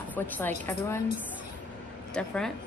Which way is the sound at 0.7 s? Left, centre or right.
Centre.